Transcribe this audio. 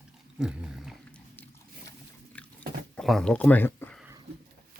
Khwan khou kamei.